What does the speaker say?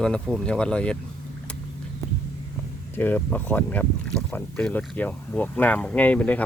สุวรรณภูมิจังหวัดร้อยเอ็ด เจอปลาขอนครับปลาขอนตื่นรถเกี่ยว บวกน้ำบักง่ายไปเลยครับ